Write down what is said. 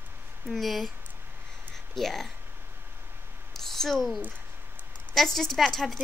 Nah. Yeah. So, that's just about time for this.